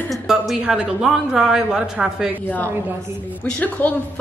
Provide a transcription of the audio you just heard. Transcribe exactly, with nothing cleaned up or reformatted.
But we had like a long drive, a lot of traffic. Yeah, Sorry, doggy. We should have called him.